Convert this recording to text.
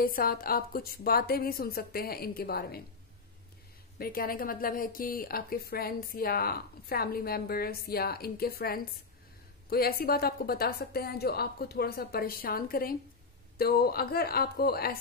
साथ आप कुछ बातें भी सुन सकते हैं इनके बारे में। मेरे कहने का मतलब है कि आपके फ्रेंड्स या फैमिली मेंबर्स या इनके फ्रेंड्स कोई ऐसी बात आपको बता सकते हैं जो आपको थोड़ा सा परेशान करें। तो अगर आपको